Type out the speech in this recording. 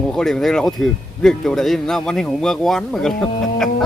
เขาเรียกเราถือเรียกตัวใดนะมันให้หัวเมือกวันมันก็ โอ้